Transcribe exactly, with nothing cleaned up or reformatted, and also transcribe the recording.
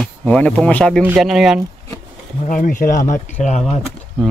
O, ano pong masabi mo dyan? Ano yan? Maraming salamat, salamat.